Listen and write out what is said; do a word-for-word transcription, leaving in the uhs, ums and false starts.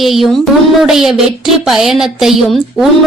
உன்னுடைய வெற்றி பயணத்தையும்.